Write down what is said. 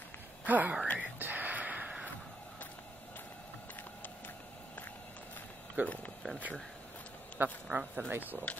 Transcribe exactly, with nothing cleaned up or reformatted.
Alright. Good old adventure. Nothing wrong with a nice little